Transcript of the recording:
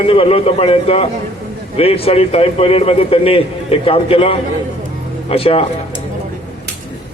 भरलं होतं, पण यांचा रेट्स आणि टाइम पिरियडमध्ये त्यांनी हे काम केलं. अशा.